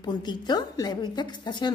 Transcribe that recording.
Puntito, la hebrita que está hacia